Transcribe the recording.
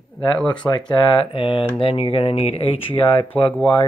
That looks like that, and then you're going to need HEI plug wire.